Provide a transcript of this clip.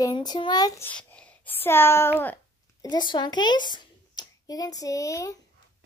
In too much. So this phone case, you can see.